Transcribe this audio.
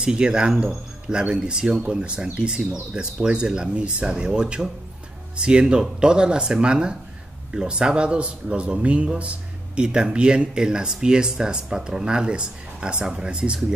Sigue dando la bendición con el Santísimo después de la misa de 8, siendo toda la semana, los sábados, los domingos y también en las fiestas patronales a San Francisco de